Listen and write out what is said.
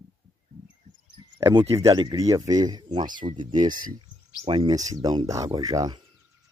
É motivo de alegria ver um açude desse com a imensidão d'água já.